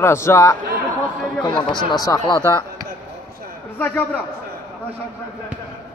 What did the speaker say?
Rəza komandasında saxladı. Rıza gel bura.